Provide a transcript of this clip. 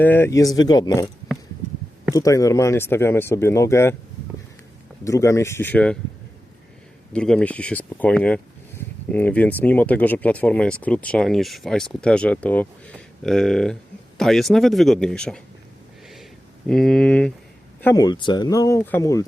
Jest wygodna. Tutaj normalnie stawiamy sobie nogę, druga mieści się spokojnie, więc mimo tego, że platforma jest krótsza niż w iScooterze, to ta jest nawet wygodniejsza. Hamulce, no hamulce.